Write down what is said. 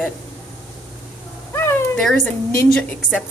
There is a ninja, except